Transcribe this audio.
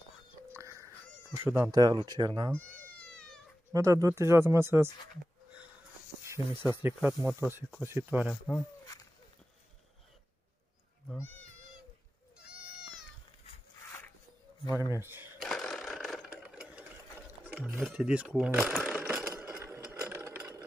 Fost și eu tăiat lucerna. Bă, dar du-te și lasă-mă să... Și mi s-a stricat motocositoarea asta. Da? Mai merge. Să învârte discul în loc.